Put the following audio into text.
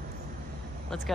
Let's go.